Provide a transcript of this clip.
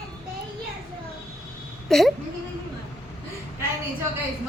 કાંઈ નહીં, જો ગાઈસ.